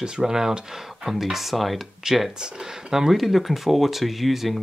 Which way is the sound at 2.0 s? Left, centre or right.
Right.